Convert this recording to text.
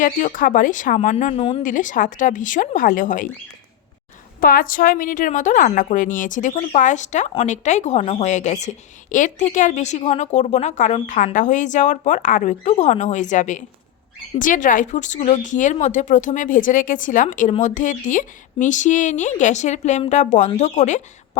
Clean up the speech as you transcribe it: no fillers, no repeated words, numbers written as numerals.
জাতীয় খাবারে সামান্য নুন দিলে স্বাদটা ভীষণ ভালো হয়। 5-6 মিনিটের মতো রান্না করে নিয়েছি। দেখুন পায়েসটা অনেকটাই ঘন হয়ে গেছে। এর থেকে আর বেশি ঘন করব না, কারণ ঠান্ডা হয়ে যাওয়ার পর আরও একটু ঘন হয়ে যাবে। যে ড্রাই ফ্রুটসগুলো ঘিয়ের মধ্যে প্রথমে ভেজে রেখেছিলাম এর মধ্যে দিয়ে মিশিয়ে নিয়ে গ্যাসের ফ্লেমটা বন্ধ করে।